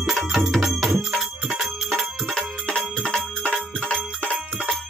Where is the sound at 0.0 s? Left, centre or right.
Centre.